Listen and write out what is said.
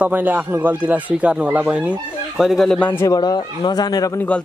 तपाईँले आफ्नो गल्तीलाई स्वीकार्नु होला बहिनी। कहिले कहिले मान्छेबाट नजानेर पनि गल्ती।